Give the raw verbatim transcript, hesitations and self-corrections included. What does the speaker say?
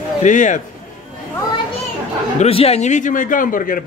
Привет! Друзья, невидимый гамбургер.